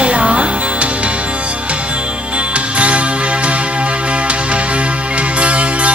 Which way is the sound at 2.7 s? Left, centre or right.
Right.